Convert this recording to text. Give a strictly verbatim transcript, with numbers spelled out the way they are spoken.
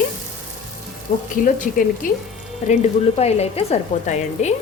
ఒక కిలో చికెన్కి రెండు ఉల్లిపాయలు అయితే సరిపోతాయండి.